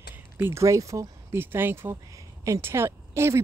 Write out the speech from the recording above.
Be grateful, be thankful, and tell everybody.